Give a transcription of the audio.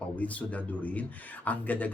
Winston Adorin. Ang ganda.